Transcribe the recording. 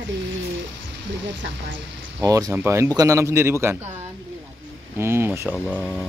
Dibelinya sampai. Oh, sampai. Ini bukan nanam sendiri, bukan? Bukan, beli lagi. Masya Allah.